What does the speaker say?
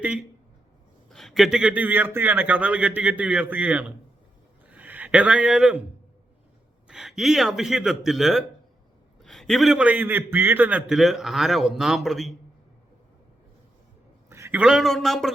കെട്ടി കെട്ടി ഉയർത്തുകയാണ്, കഥകൾ കെട്ടി കെട്ടി ഉയർത്തുകയാണ്. ഏതായാലും ഈ അവിഹിതത്തില് ഇവര് പറയുന്ന ഈ പീഡനത്തില് ആരാ ഒന്നാം പ്രതി? ഇവളാണ് ഒന്നാം പ്രതി.